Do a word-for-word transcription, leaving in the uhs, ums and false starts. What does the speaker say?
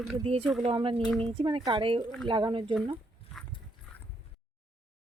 দিয়েছে, ওগুলো আমরা নিয়ে নিয়েছি, মানে কারে লাগানোর জন্য।